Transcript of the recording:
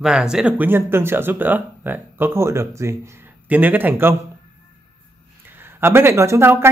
Và dễ được quý nhân tương trợ giúp đỡ. Đấy, có cơ hội được gì tiến đến cái thành công. Bên cạnh đó chúng ta có.